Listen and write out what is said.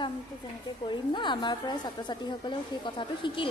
কামটো যেনেকৈ কৰিম ন, আমাৰ পৰাই ছাত্ৰ ছাত্ৰীসকলেও সেই কথাটো শিকি।